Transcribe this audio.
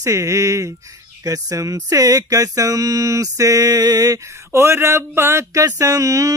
से, कसम से, कसम से, ओ रब्बा कसम।